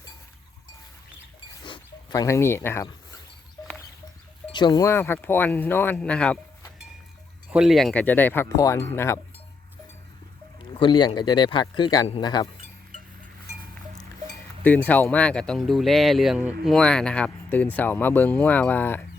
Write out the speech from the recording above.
ฝั่งทางนี้นะครับ ช่วงงัวพักผ่อนนอนนะครับ คนเลี้ยงก็จะได้พักผ่อนนะครับ คนเลี้ยงก็จะได้พักคือกันนะครับ ตื่นเช้ามาก็ต้องดูแลเรื่องงัวนะครับ ตื่นเช้ามาเบิ่งงัวว่า